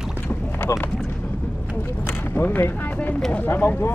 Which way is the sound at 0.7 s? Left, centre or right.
Left.